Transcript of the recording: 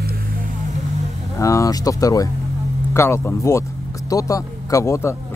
Что второй? Карлтон. Вот. Кто-то кого-то.